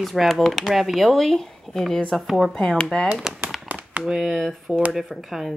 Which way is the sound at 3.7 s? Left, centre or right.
Right.